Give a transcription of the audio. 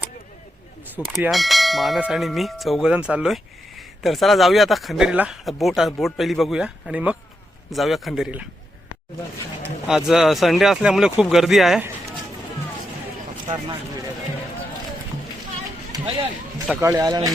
सुफियान, मानस आणि मी चौघजण चाललोय. तर चला जाऊया आता खंदेरीला. बोट बोट पहिली बघूया आणि मग जाऊया खंदेरीला. आज संडे असल्यामुळे खूप गर्दी आहे. सकाळी आल्यानंतर.